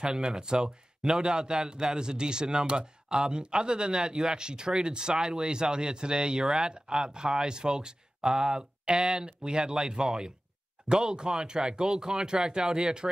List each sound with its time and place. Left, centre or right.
0.0 s speech: right